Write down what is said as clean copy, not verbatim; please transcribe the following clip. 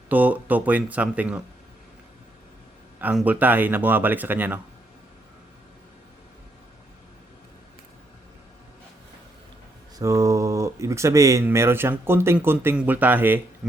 2 point something, no? Ang voltahe na bumabalik sa kanya, no? So, ibig sabihin, meron siyang konting-konting voltahe.